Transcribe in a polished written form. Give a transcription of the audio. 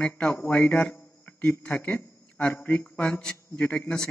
অনেকটা ওয়াইডার টিপ থাকে, আর prick punch যেটা কিনা।